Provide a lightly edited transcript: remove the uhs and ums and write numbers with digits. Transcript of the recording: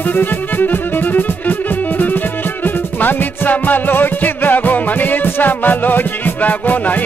Μανίτσα μ' αλοκίδα εγώ, μανίτσα μ' αλοκίδα εγώ, να.